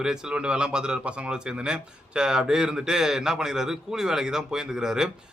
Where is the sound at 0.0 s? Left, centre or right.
Centre.